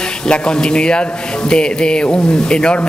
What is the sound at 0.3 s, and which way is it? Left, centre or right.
Speech, centre.